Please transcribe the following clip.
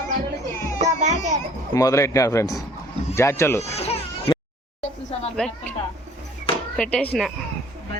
మొదలెట్టినారు friends జాచలు. పెట్టేసిన.